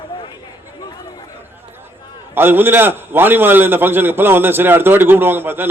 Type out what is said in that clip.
அதுக்கு முந்தின வாணிமால் இந்த ஃபங்க்ஷனுக்கு இப்பெல்லாம் வந்தேன். சரி அடுத்த வாட்டி கூப்பிடுவாங்க பார்த்தேன்.